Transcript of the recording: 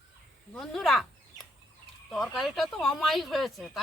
বন্ধুরা, তরকারিটা তো অমায়িক হয়েছে।